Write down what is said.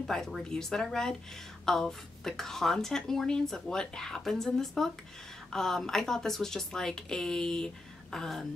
By the reviews that I read of the content warnings of what happens in this book. I thought this was just like a